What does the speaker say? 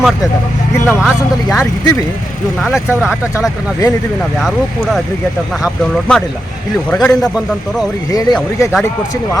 ಮಾಡ್ತಾ ಇದ್ದಾರೆ. ಇಲ್ಲಿ ನಾವು ಹಾಸನದಲ್ಲಿ ಯಾರು ಇದ್ದೀವಿ, ಇವ್ರು 4000 ಆಟೋ ಚಾಲಕರು ನಾವೇನಿದ್ದೀವಿ, ನಾವು ಯಾರೂ ಕೂಡ ಅಗ್ರಿಗೇಟರ್ನ ಆ್ಯಪ್ ಡೌನ್ಲೋಡ್ ಮಾಡಿಲ್ಲ. ಇಲ್ಲಿ ಹೊರಗಡೆಯಿಂದ ಬಂದಂಥವ್ರು ಅವ್ರಿಗೆ ಹೇಳಿ ಅವರಿಗೆ ಗಾಡಿ ಕೊಡಿಸಿ ನೀವು.